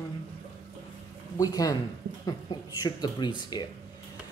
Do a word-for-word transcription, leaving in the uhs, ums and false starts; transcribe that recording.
We can shoot the breeze here.